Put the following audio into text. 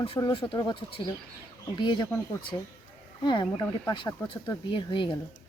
16-17 বছর ছিল বিয়ে যখন করছে, হ্যাঁ, মোটামুটি 5-7 বছর তো বিয়ের হয়ে গেল।